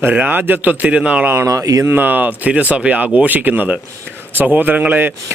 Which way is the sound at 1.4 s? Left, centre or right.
Right.